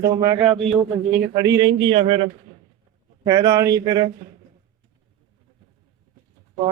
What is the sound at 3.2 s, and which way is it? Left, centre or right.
Speech, centre.